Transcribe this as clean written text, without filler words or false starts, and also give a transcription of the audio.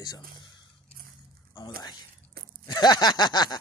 Something. I don't like it.